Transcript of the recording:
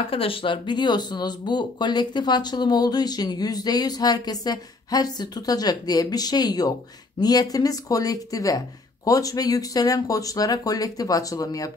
Arkadaşlar biliyorsunuz bu kolektif açılım olduğu için %100 herkese hepsi tutacak diye bir şey yok. Niyetimiz kolektive. Koç ve yükselen koçlara kolektif açılım yapıyoruz.